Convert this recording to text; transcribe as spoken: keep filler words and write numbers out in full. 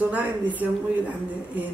Una bendición muy grande.